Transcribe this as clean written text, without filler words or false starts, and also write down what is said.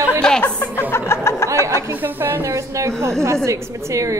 Yes. I can confirm there is no Cult Classics material.